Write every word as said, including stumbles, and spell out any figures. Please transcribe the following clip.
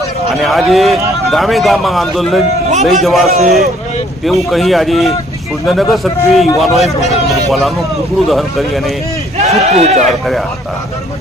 અને આજે ગામે ગામમાં આંદોલન લઈ જવાશે તેવું કહી આજે સુરેન્દ્રનગર ક્ષત્રિય યુવાનોએ પુરુષોત્તમ રૂપાલાનું પૂતળું દહન કરી અને સૂત્રોચ્ચાર કર્યા હતા.